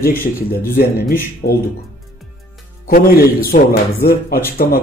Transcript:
Şekilde düzenlemiş olduk. Konuyla ilgili sorularınızı açıklama